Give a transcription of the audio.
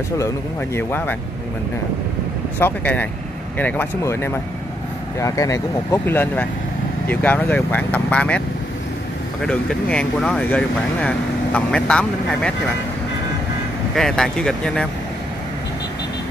Số lượng nó cũng hơi nhiều quá bạn, thì mình sót cái cây này. Cây này có mã số 10 anh em ơi. Và cây này cũng một cốt đi lên nha bạn. Chiều cao nó rơi khoảng tầm 3 m. Và cái đường kính ngang của nó thì rơi khoảng tầm 1,8 m đến 2 m nha bạn. Cây này tàn chữ gịch nha anh em.